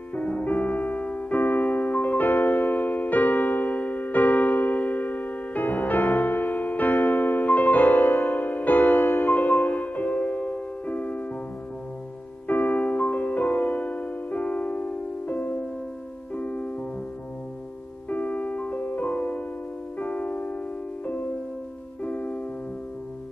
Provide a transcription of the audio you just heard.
(no speech)